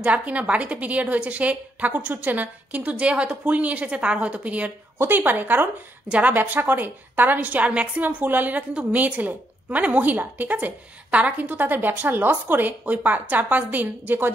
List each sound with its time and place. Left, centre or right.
0.0 s a woman's voice: right
4.9 s a woman's voice: right